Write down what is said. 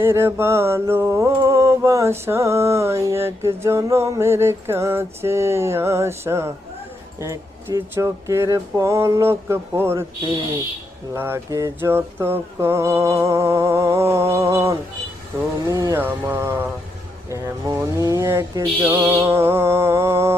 ভালোবাসা, এক জনমের কাছে আসা, একটি চোখের পলক পড়তে লাগে যতক্ষণ, তুমি আমার এমনই একজন।